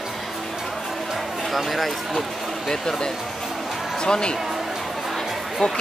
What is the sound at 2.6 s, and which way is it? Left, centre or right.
Speech, left.